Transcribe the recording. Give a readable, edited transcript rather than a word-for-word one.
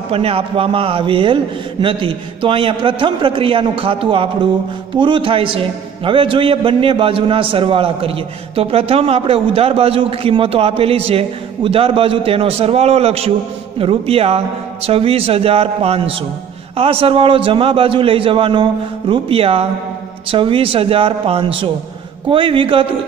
આપણને આપવામાં આવેલ નથી. તો અહીંયા પ્રથમ પ્રક્રિયાનું ખાતું આપણું પૂરું થાય છે. હવે જોઈએ બંને બાજુના સરવાળા કરીએ તો પ્રથમ આપણે ઉધાર બાજુ કિંમતો આપેલી છે, ઉધાર બાજુ તેનો સરવાળો લખશું રૂપિયા 26,500. આ સરવાળો જમા બાજુ લઈ જવાનો રૂપિયા 26,500. કોઈ વિગત.